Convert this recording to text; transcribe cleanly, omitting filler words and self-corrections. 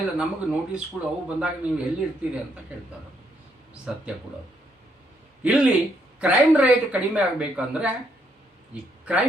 ನಮಗೆ ನೋಟಿಸ್ಗಳು ಅವು ಬಂದಾಗ ನೀವು ಎಲ್ಲಿರ್ತೀರಿ ಅಂತ ಕೇಳ್ತಾರೆ. ಸತ್ಯ ಕೂಡ. ಇಲ್ಲಿ ಕ್ರೈಮ್ ರೇಟ್ ಕಡಿಮೆ ಆಗಬೇಕಂದ್ರೆ ಈ ಕ್ರೈಮ್.